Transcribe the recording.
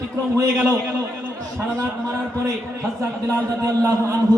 অতিক্রম হয়ে গেল। সারা রাত মারার পরে হযরত বিলাল রাদিয়াল্লাহু আনহু।